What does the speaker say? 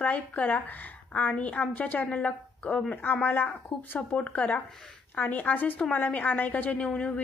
Subscribe करा आणि आमच्या चॅनलला आम्हाला खूप सपोर्ट करा. आणि असेच तुम्हाला मी अनायकाचे न्यू न्यू.